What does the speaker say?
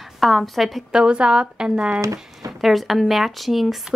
So I picked those up, and then there's a matching